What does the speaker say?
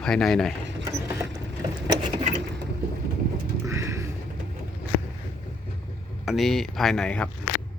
ภายในหน่อย อันนี้ภายในครับ